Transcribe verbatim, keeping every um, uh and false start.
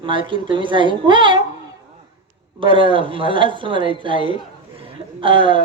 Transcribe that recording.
मालकीन तुम्हीच आहे? हो. बरं, मलाच म्हणायचं आहे. अं,